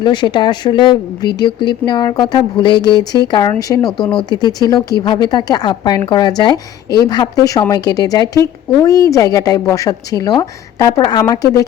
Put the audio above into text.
সেটা আসলে video clip নেওয়ার কথা ভুলে গিয়েছি, কারণ সে নতুন অতিথি ছিল, কিভাবে তাকে আপ্যায়ন করা যায় এই ভাবতে সময় কেটে যায়। ঠিক ওই জায়গাটায় বসাচ্ছিল। তারপর আমাকে দেখে।